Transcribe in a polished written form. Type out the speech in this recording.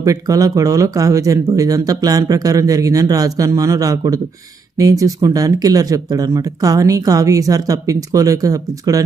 పెట్టుకోవాలి. ఆ గొడవలో కావ్య చనిపోవాలి. ఇదంతా ప్లాన్ ప్రకారం జరిగిందని రాజుకు అనుమానం రాకూడదు, నేను చూసుకుంటానని కిల్లర్ చెప్తాడు అనమాట. కానీ కావ్య ఈసారి తప్పించుకోవడానికి.